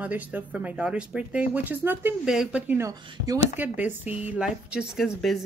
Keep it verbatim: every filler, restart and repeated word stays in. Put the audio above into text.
Other stuff for my daughter's birthday, which is nothing big, but you know, you always get busy. Life just gets busy.